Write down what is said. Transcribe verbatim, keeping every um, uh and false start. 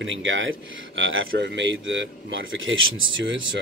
Guide uh, after I've made the modifications to it. So.